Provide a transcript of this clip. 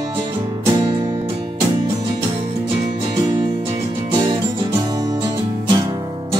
(no speech)